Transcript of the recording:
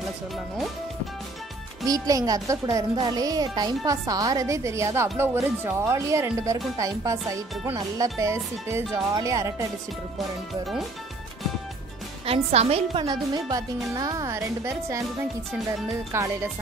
சொல்லணும். வீட்டில் எங்கள் அத்தை கூட இருந்தாலே டைம் பாஸ் ஆகிறதே தெரியாது. அவ்வளோ ஒரு ஜாலியாக ரெண்டு பேருக்கும் டைம் பாஸ் ஆகிட்டு இருக்கும். நல்லா பேசிட்டு ஜாலியாக அரட்டை அடிச்சிட்டு இருப்போம் ரெண்டு பேரும். அண்ட் சமையல் பண்ணதுமே பார்த்திங்கன்னா ரெண்டு பேரும் சேர்ந்து தான் கிச்சனில் இருந்து காலையில்.